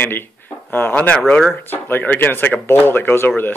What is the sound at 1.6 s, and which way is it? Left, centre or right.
Speech, left.